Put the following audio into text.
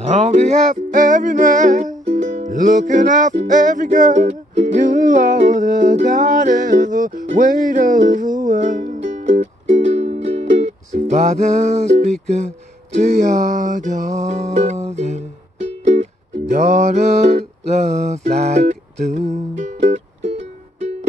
On behalf of every man, looking out for every girl, you are the God and the weight of the world. So fathers, be good to your daughter. Daughter, love like you do.